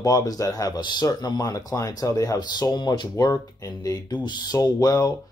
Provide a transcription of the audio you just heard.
Barbers that have a certain amount of clientele, they have so much work and they do so well.